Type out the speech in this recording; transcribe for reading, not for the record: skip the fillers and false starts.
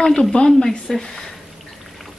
I want to burn myself.